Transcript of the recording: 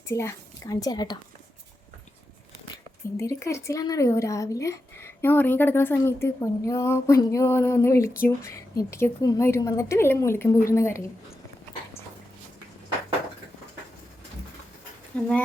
കരച്ചിലാ, കാണിച്ചു തരാം കേട്ടോ. എന്തൊരു കരച്ചിലാണെന്നറിയോ? രാവിലെ ഞാൻ ഉറങ്ങി കിടക്കുന്ന സമയത്ത് പൊന്നോ പൊന്നോ എന്ന് വന്ന് വിളിക്കും. നെറ്റിക്കൊക്കെ ഉമ്മ വരും. വന്നിട്ട് വല്ല മൂലയ്ക്കും പോയിരുന്ന് കരയും. അമ്മ.